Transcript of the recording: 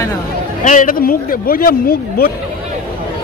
এই এটা তো মুখ বোঝে মুখ।